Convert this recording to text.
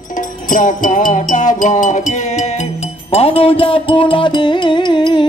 ಪ್ರಕಟವಾಗಿ ಮನುಜ ಕುಲದಿ.